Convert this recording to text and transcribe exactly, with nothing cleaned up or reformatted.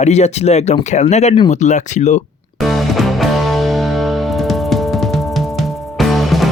গাড়ি যাচ্ছিল, একদম খেলনা গাড়ির মতো লাগছিল।